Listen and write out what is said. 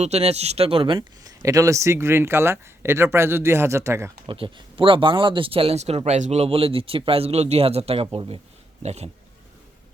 দ্রুত নেওয়ার চেষ্টা করবেন। এটা হলো sea green colour, এটার প্রাইসও 2000 টাকা। ওকে, পুরো বাংলাদেশ চ্যালেঞ্জ করে প্রাইসগুলো বলে দিচ্ছি, প্রাইসগুলো 2000 টাকা পড়বে। দেখেন।